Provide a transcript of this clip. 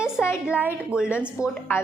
Side light golden spot.